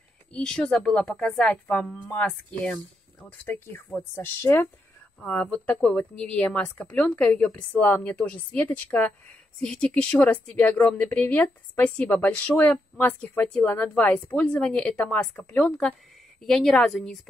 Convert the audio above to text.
И еще забыла показать вам маски вот в таких вот саше. Вот такой вот Nivea маска-пленка. Ее присылала мне тоже Светочка. Светик, еще раз тебе огромный привет. Спасибо большое. Маски хватило на два использования. Это маска-пленка. Я ни разу не использовала.